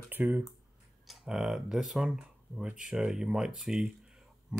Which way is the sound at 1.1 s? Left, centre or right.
Centre.